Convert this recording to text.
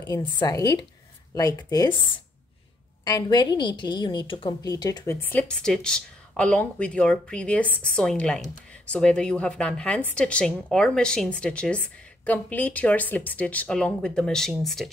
Inside like this, and very neatly you need to complete it with slip stitch along with your previous sewing line. So whether you have done hand stitching or machine stitches, complete your slip stitch along with the machine stitch.